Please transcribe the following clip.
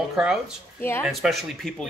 Crowds. Yeah. And especially people.